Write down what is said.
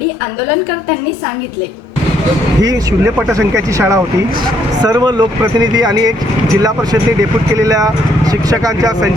आंदोलनकर्त्यांनी सांगितले. ही शून्य पटसंख्याची शाळा होती. सर्व लोकप्रतिनिधी आणि एक जिल्हा परिषदने डेप्यूट केलेल्या शिक्षकांच्या.